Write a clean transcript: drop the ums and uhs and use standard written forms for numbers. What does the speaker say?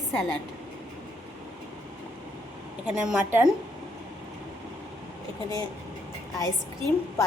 Salad, এখানে mutton, এখানে ice cream.